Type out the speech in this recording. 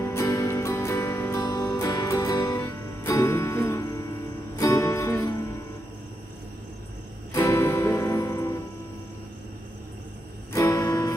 (no speech)